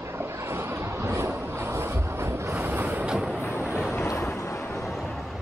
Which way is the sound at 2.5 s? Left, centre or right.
Right.